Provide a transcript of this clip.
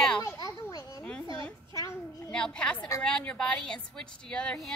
My other one, so it's challenging. Now pass it around your body and switch to your other hand.